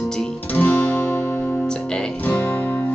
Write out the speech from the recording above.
To D, to A.